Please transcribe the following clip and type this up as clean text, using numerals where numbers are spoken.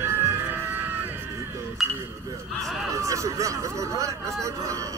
He goes in on that. That's a drop. That's gonna drop. That's gonna drop.